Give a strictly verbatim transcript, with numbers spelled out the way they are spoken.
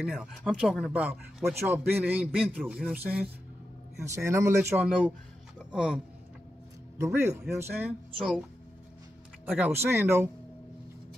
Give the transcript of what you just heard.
Now. I'm talking about what y'all been and ain't been through. You know what I'm saying? You know what I'm saying? I'm gonna let y'all know um, the real, you know what I'm saying? So, like I was saying though,